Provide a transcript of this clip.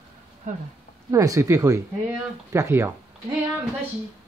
好啦。那会随逼开？嘿啊。逼去哦。嘿啊，毋知是。